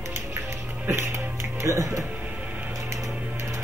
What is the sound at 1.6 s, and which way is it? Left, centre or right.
Speech, right.